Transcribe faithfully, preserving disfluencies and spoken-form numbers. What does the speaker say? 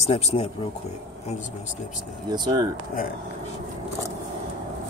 Snip, snip real quick. I'm just gonna snip, snip. Yes, sir. All right.